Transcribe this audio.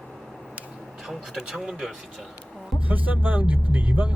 그땐 창문도 열 수 있잖아. 설산 방향도 이쁜데 이 방향.